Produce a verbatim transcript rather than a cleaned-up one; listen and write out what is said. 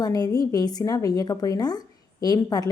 అనేది వేసినా వేయకపోయినా ఏం పర్లేదు.